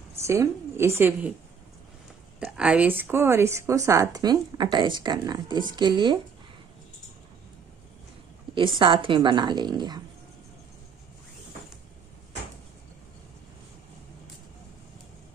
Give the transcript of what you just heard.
Same इसे भी। तो अब इसको और इसको साथ में अटैच करना है, तो इसके लिए ये साथ में बना लेंगे हम।